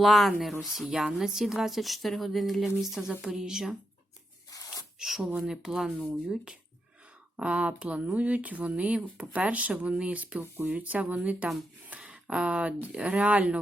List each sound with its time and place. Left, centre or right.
0.0 s speech: centre
4.9 s speech: centre